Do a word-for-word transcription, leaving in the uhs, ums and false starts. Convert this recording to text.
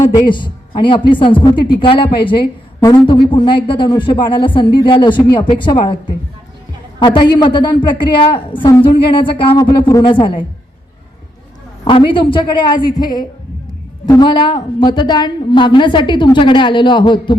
देश आणि आपली संस्कृती टिकायला पाहिजे, म्हणून तुम्ही पुन्हा एकदा धनुष्यबाणाला संधी द्याल अशी मी अपेक्षा बाळगते. आता ही मतदान प्रक्रिया समजून घेण्याचं काम आपलं पूर्ण झालंय. आम्ही तुमच्याकडे आज इथे तुम्हाला मतदान मागण्यासाठी तुमच्याकडे आलेलो आहोत.